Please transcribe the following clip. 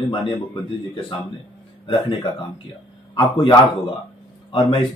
माननीय मुख्यमंत्री जी के सामने रखने का काम किया। आपको याद होगा, और मैं इस